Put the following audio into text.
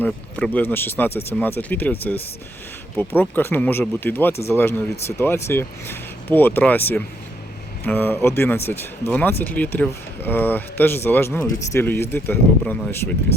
Приблизно 16-17 літрів, це по пробках, ну, може бути і 20, залежно від ситуації. По трасі 11-12 літрів, теж залежно, ну, від стилю їзди та обраної швидкості.